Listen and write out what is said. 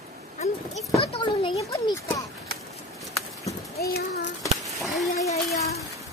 हम इसको तोड़ो नहीं, ये बहुत मीठा है।